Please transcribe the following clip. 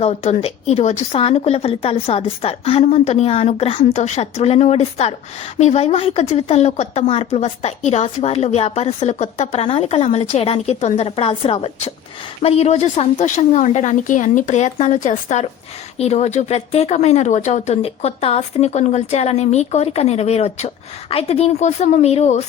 అవుతుంది. ఈ రోజు సానుకూల ఫలితాలు సాధిస్తారు. హనుమంతుని అనుగ్రహంతో శత్రువులను ఓడిస్తారు. మీ వైవాహిక జీవితంలో కొత్త మార్పులు వస్తాయి. ఈ రాశి వారిలో వ్యాపారస్తులు కొత్త ప్రణాళికలు అమలు చేయడానికి తొందరపడాల్సి రావచ్చు. మరి ఈ రోజు సంతోషంగా ఉండడానికి అన్ని ప్రయత్నాలు చేస్తారు. ఈ రోజు ప్రత్యేకమైన రోజు అవుతుంది. కొత్త ఆస్తిని కొనుగోలు చేయాలనే మీ కోరిక నెరవేరవచ్చు. అయితే దీనికోసము మీరు